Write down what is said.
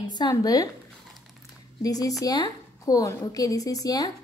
Example, this is a cone. Okay, this is a